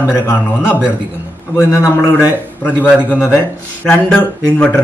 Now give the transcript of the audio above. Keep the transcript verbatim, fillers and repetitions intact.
വരെ കാണണമെന്ന് അഭ്യർത്ഥിക്കുന്നു. അപ്പോൾ ഇന്ന് നമ്മളിവിടെ പ്രതിപാദിക്കുന്നത് രണ്ട് ഇൻവെർട്ടർ.